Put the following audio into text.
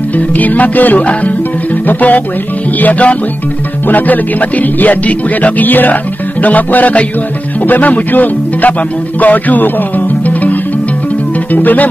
Gin ma kelo an wapoko kwede i aton we kun akelo gin matidi i adik kuca dok giyelo an dong akwera ka ywale obed me mucoro ka pa mon ko cuko obed me.